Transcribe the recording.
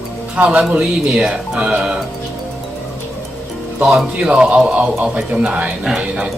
ข้าวไรซ์เบอร์รี่เนี่ย ตอนที่เราเอาไปจำหน่ายใน